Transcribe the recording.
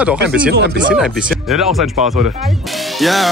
Doch, ein bisschen, ein bisschen, ein bisschen. Der hat auch seinen Spaß heute. Yeah.